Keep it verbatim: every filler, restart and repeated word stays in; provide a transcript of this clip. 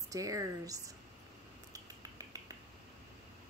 Stairs.